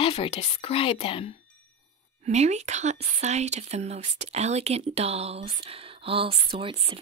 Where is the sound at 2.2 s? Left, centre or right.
Right.